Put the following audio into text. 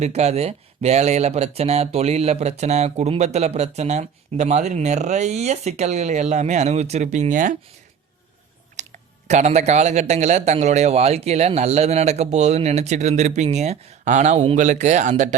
இருக்காது. வேலையில் பிரச்சனை, தொழிலில் பிரச்சனை, குடும்பத்தில் பிரச்சனை, இந்த மாதிரி நிறைய சிக்கல்கள் எல்லாமே அனுபவிச்சிருப்பீங்க. கடந்த காலகட்டங்களை தங்களுடைய வாழ்க்கையில் நல்லது நடக்க போகுதுன்னு நினச்சிட்டு இருந்திருப்பீங்க. ஆனால் உங்களுக்கு அந்த